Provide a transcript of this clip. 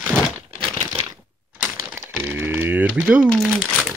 Here we go.